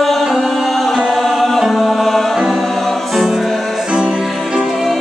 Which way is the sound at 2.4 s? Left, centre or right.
Centre.